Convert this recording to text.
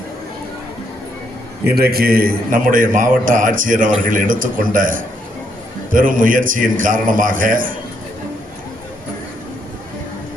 இன்றைக்கு நம்முடைய மாவட்ட ஆட்சியர் அவர்கள் எடுத்துக்கொண்ட பெரும் முயற்சியின் காரணமாக.